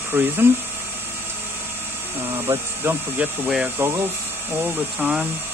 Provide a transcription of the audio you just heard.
Prism, but don't forget to wear goggles all the time.